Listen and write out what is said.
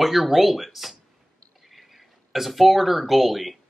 What your role is. As a forward or a goalie,